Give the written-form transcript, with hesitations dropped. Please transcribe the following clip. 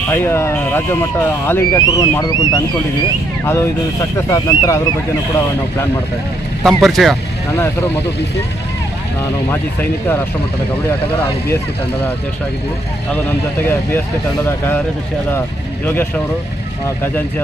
ರಾಜ್ಯ ಮಟ್ಟ all India tournament ಮಾಡಬೇಕು ಅಂತ ಅಂದ್ಕೊಂಡಿದ್ದೀವಿ. ಅದು ಇದು ಸಕ್ಸಸ್ ಆದ ನಂತರ ಅದ್ರ ಬಗ್ಗೆನೂ ಕೂಡ ನಾವು ಪ್ಲ್ಯಾನ್ ಮಾಡ್ತಾ ಇದ್ದೀವಿ. ತಮ್ಮ ಪರಿಚಯ? ನನ್ನ ಹೆಸರು ಮಧು BC. ನಾನು ಮಾಜಿ ಸೈನಿಕ, ರಾಷ್ಟ್ರಮಟ್ಟದ ಕಬಡ್ಡಿ ಆಟಗಾರ ಹಾಗೂ BSK ತಂಡದ ಅಧ್ಯಕ್ಷರಾಗಿದ್ದೀವಿ. ಹಾಗೂ ನನ್ನ ಜೊತೆಗೆ BSK ತಂಡದ ಕಾರ್ಯದರ್ಶಿಯಾದ ಯೋಗೇಶ್ ಅವರು, ಖಜಾಂಚಿ.